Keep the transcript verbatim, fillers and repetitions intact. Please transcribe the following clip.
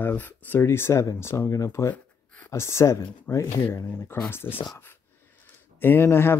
thirty-seven, so I'm gonna put a seven right here, and I'm gonna cross this off. And I have